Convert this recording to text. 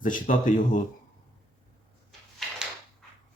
Зачитати його.